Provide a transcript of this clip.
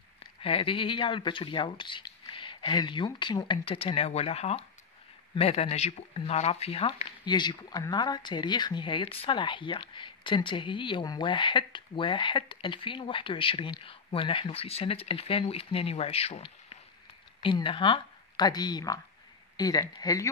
هذه هي علبة الياغورت، هل يمكن أن تتناولها؟ ماذا يجب أن نرى فيها؟ يجب أن نرى تاريخ نهاية الصلاحية، تنتهي يوم 1/1/2021 ونحن في سنة 2022. إنها قديمة. إذن هل